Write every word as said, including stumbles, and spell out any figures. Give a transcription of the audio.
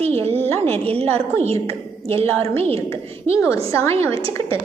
எல்லாம் நெ- எல்லாருக்கும் இருக்குது, எல்லாருமே இருக்குது. நீங்கள் ஒரு சாயம் வச்சுக்கிட்டு.